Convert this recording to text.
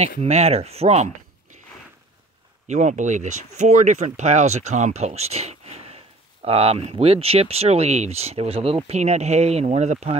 Matter from, you won't believe this, 4 different piles of compost. Wood chips or leaves. There was a little peanut hay in one of the piles.